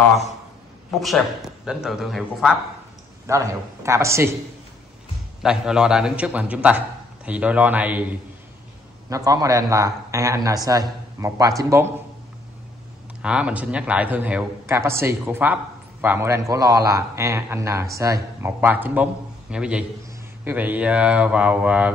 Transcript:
Bookshelf đến từ thương hiệu của Pháp, đó là hiệu Cabassi. Đây, đôi loa đang đứng trước màn hình chúng ta. Thì đôi loa này nó có model là ANC 1394. Mình xin nhắc lại thương hiệu Cabassi của Pháp và model của loa là ANC 1394 nghe quý vị. Quý vị vào.